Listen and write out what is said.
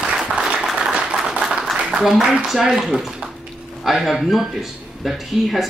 From my childhood, I have noticed that he has